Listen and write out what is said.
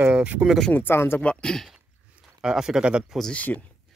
Swi kumeka swi n'wi tsandza ku va a fika ka that position.